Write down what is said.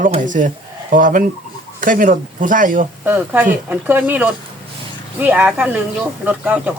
ลงให้ซื้อเพราะว่ามันเคยมีรถผู้ชายอยู่ เออเคยอันเคยมีรถ วีอาคันหนึ่งอยู่รถเก่าเจ้า